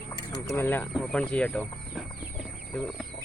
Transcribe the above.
നമുക്ക് മെല്ലെ ഓപ്പൺ ചെയ്യാം കേട്ടോ. ഇത്.